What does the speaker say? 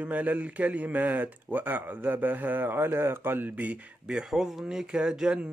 الكلمات وأعذبها على قلبي، بحضنك جنة.